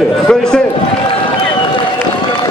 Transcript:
Gefeliciteerd.